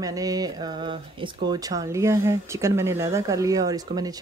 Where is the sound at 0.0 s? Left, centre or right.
Centre.